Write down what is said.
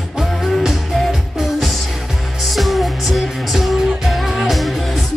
On the bedpost, so I tiptoe out of his.